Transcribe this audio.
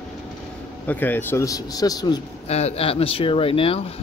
Okay, so this system's at atmosphere right now.